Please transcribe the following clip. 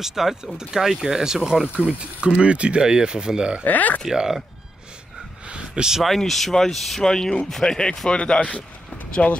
Start om te kijken en ze hebben gewoon een community day even vandaag. Echt? Ja. De Zwijnie, Zwijnie, weet ik voor het uit. Charles.